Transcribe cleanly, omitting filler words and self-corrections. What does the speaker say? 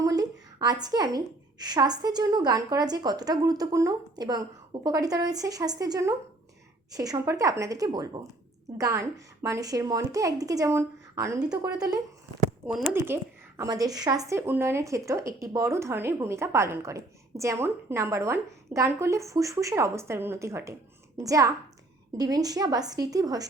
মল্লিক। আজকে আমি স্বাস্থ্যের জন্য গান করা যে কতটা গুরুত্বপূর্ণ এবং উপকারিতা রয়েছে স্বাস্থ্যের জন্য, সে সম্পর্কে আপনাদেরকে বলবো। গান মানুষের মনকে একদিকে যেমন আনন্দিত করে তোলে, অন্যদিকে আমাদের স্বাস্থ্যের উন্নয়নের ক্ষেত্রেও একটি বড় ধরনের ভূমিকা পালন করে। যেমন নাম্বার 1, গান করলে ফুসফুসের অবস্থার উন্নতি ঘটে, যা ডিমেনশিয়া বা স্মৃতিভ্রংশ।